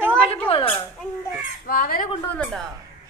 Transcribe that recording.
പോണോ? വാവേനെ കൊണ്ടുപോകുന്നുണ്ടോ?